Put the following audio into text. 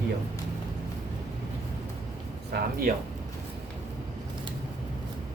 เอี่ยว สามเอี่ยว